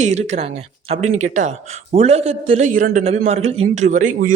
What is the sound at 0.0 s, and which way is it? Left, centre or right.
Speech, right.